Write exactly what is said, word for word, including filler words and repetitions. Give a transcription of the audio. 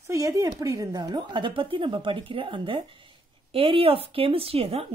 So எது எப்படி இருந்தாலும் அதை பற்றி நம்ம படிக்கிற அந்த ஏரியா ஆஃப் கெமிஸ்ட்ரியை தான்.